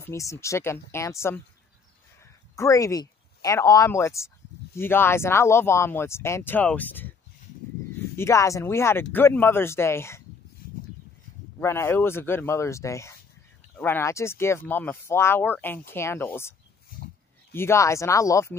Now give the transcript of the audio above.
Me some chicken and some gravy and omelets, you guys, and I love omelets and toast, you guys, and we had a good Mother's Day. Rena, it was a good Mother's Day. Rena, I just give Mom a flower and candles, you guys, and I love me.